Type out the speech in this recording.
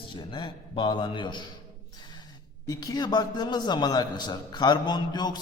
Oksijene bağlanıyor. İkiye baktığımız zaman arkadaşlar, karbondioksit.